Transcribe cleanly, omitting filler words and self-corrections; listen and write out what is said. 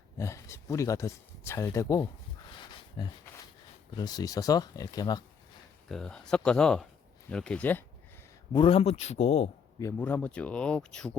예, 뿌리가 더 잘 되고, 예, 그럴 수 있어서 이렇게 막 섞어서 이렇게 이제 물을 한번 주고, 위에 물을 한번 쭉 주고.